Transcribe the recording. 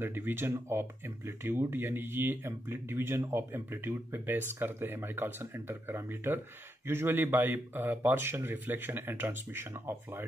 The division of amplitude, यानी ये division of amplitude पे बेस करते हैं Michelson interferometer, usually by partial reflection and transmission of light.